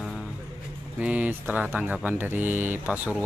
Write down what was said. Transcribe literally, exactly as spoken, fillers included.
Ini setelah tanggapan dari Pasuruan.